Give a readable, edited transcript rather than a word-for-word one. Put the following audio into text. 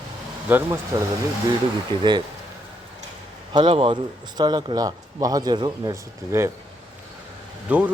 ಧರ್ಮಸ್ಥಳದಲ್ಲಿ ಬೀಡು ಬಿಟ್ಟಿದೆ. ಹಲವಾರು ಸ್ಥಳಗಳ ಮಹಜರು ನಡೆಸುತ್ತಿದೆ. ದೂರು.